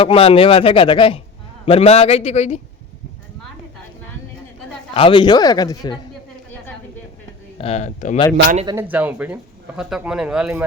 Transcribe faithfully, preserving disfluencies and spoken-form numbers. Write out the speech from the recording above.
માં ને એવા થઈ ગયા હતા કઈ. મારી માં ગઈ હતી કોઈ દી? આવી હો એકાદ ફેર. હા, તો મારી માને તો નથી જવું પડ્યું. હતક મને વાલી.